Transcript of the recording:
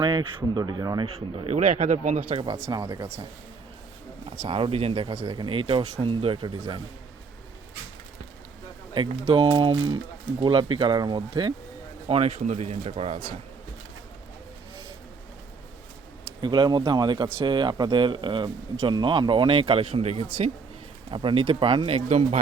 অনেক সুন্দর ডিজাইন, অনেক সুন্দর। এগুলো 1050 টাকা পাচ্ছেন আমাদের কাছে। আচ্ছা, আরও ডিজাইন দেখাচ্ছে, দেখেন এইটাও সুন্দর একটা ডিজাইন, একদম গোলাপি কালারের মধ্যে অনেক সুন্দর ডিজাইনটা করা আছে। এগুলোর মধ্যে আমাদের কাছে আপনাদের জন্য আমরা অনেক কালেকশন রেখেছি, আপনারা নিতে পারেন একদম।